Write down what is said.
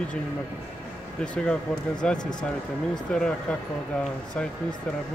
Viđenjima, prije svega oko organizacije Savjeta ministara, kako da Savjet ministara